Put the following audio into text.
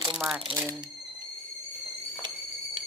Kumain.